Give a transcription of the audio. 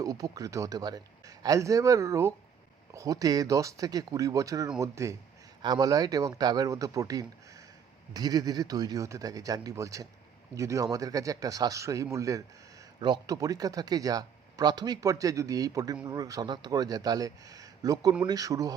উপকৃত হতে পারেন। অ্যালঝাইমার রোগ হতে 10 থেকে 20 বছরের মধ্যে অ্যামাইলয়েড এবং টাউয়ের মতো প্রোটিন ধীরে ধীরে তৈরি হতে থাকে, জান্ডি বলছেন। যদিও আমাদের কাছে একটা সাশ্রয়ী মূল্যের রক্ত পরীক্ষা থাকে যা প্রাথমিক পর্যায়ে যদি এই প্রোটিনগুলোকে শনাক্ত করা যায় তাহলে লক্ষণগুলি শুরু।